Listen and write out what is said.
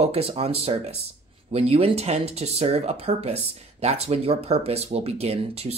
Focus on service. When you intend to serve a purpose, that's when your purpose will begin to